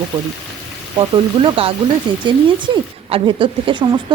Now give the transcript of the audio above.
করি। পটলগুলো গাগুলো চেঁচে নিয়েছি আর ভেতর থেকে সমস্ত।